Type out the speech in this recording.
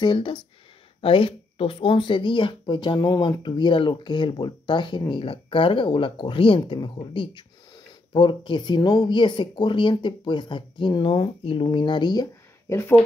Celdas a estos 11 días pues ya no mantuviera lo que es el voltaje ni la carga o la corriente, mejor dicho, porque si no hubiese corriente pues aquí no iluminaría el foco.